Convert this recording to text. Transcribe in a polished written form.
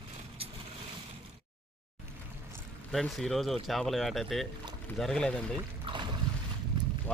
Friends, ఈరోజు చేపల వేట అయితే జరగలేదండి.